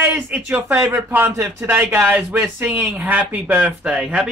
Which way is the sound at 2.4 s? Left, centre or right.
Centre.